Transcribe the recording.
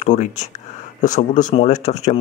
Storage. ତ ସବୁଠୁ smallest ଆସୁଛି।